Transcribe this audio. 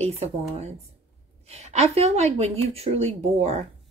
Ace of Wands. I feel like when you truly bore